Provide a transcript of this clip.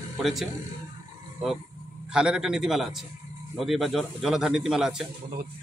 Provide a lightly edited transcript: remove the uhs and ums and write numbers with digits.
করেছে। তো খালের একটা নীতিমালা আছে, নদী বা জলাধার নীতিমালা আছে।